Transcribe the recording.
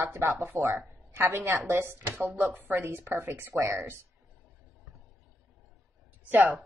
Talked about before, having that list to look for these perfect squares. So